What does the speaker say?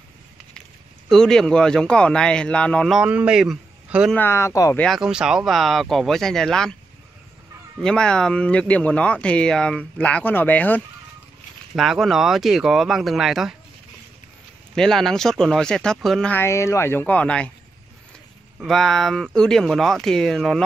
Ưu điểm của giống cỏ này là nó non mềm hơn cỏ VA06 và cỏ voi xanh Thái Lan. Nhưng mà nhược điểm của nó thì lá của nó bé hơn. Lá của nó chỉ có bằng từng này thôi. Nên là năng suất của nó sẽ thấp hơn hai loại giống cỏ này. Và ưu điểm của nó thì nó.